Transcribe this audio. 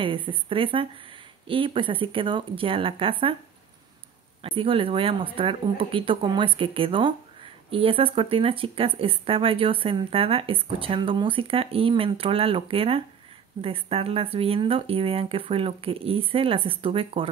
Desestresa. Y pues así quedó ya la casa. Así digo, les voy a mostrar un poquito cómo es que quedó. Y esas cortinas, chicas, estaba yo sentada escuchando música y me entró la loquera de estarlas viendo y vean qué fue lo que hice. Las estuve cortando.